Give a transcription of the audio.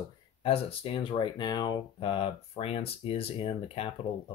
As it stands right now, France is in the capital of